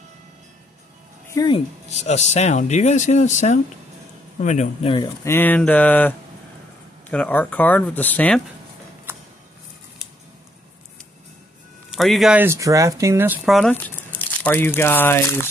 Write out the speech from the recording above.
I'm hearing a sound. Do you guys hear that sound? What am I doing? There we go. And got an art card with the stamp. Are you guys drafting this product? Are you guys